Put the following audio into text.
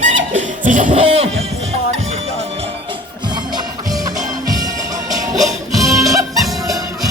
สีชมพู